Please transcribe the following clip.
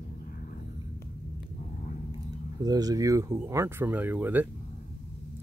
For those of you who aren't familiar with it,